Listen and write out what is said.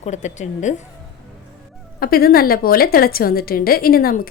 കൊടുത്തിട്ടുണ്ട്. അപ്പോൾ ഇത് നല്ലപോലെ തിളച്ച് വന്നിട്ടുണ്ട്. ഇനി നമുക്ക്